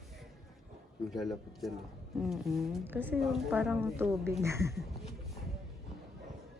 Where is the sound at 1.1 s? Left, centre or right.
Centre.